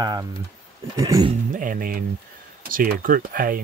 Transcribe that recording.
And then, so yeah, Group A.